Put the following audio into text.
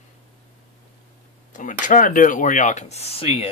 I'm going to try to do it where y'all can see it.